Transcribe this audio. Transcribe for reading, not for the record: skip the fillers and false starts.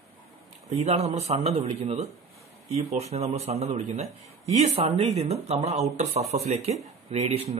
അപ്പൊ ഇതാണ് നമ്മൾ സണ്ണെന്ന് വിളിക്കുന്നത്. ഈ പോർഷനെ നമ്മൾ സണ്ണെന്ന് വിളിക്കുന്നത്. ഈ സണ്ണിൽ നിന്നും നമ്മുടെ ഔട്ടർ സർഫസിലേക്ക് റേഡിയേഷൻ.